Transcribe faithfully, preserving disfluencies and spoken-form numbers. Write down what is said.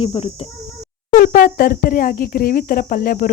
ಬರುತ್ತೆ. ಸ್ವಲ್ಪ ತರ್ತರಿಯಾಗಿ ಗ್ರೇವಿ ಥರ ಪಲ್ಯ ಬರುತ್ತೆ.